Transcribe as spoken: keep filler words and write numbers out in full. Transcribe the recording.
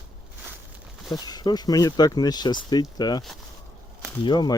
Та що ж мені так не щастить, та? Йома.